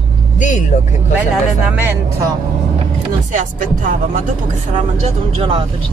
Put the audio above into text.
Dillo che cosa Bell'allenamento che non si aspettava, ma dopo che sarà mangiato un gelato ci